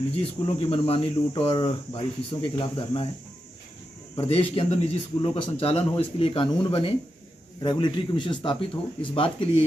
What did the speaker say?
निजी स्कूलों की मनमानी लूट और भारी फीसों के खिलाफ धरना है। प्रदेश के अंदर निजी स्कूलों का संचालन हो, इसके लिए कानून बने, रेगुलेटरी कमीशन स्थापित हो, इस बात के लिए।